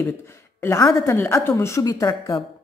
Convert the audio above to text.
العادة ال atom من شو بيتركب؟